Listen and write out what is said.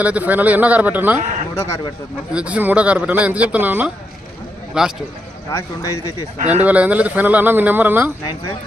అయితే ఫైనల్. ఎన్నో కారు పెట్టన్నా? మూడో కారు పెడుతున్నా. ఇది వచ్చేసి మూడో కారు పెట్టన్నా. ఎంత చెప్తున్నావు అన్న లాస్ట్? లాస్ట్ 2.5కి అయితే ఇస్తాను. 2500 అయితే ఫైనల్ అన్న. మీ నెంబర్ అన్న? 95.